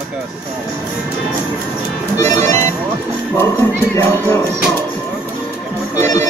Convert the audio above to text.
Welcome to Galaga Assault.